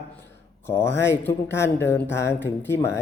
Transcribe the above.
ขอให้ทุกๆท่านเดินทางถึงที่หมาย